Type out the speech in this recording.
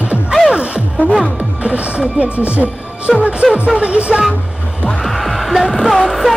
哎呀，哇，这个闪电骑士受了重重的一伤，能否再？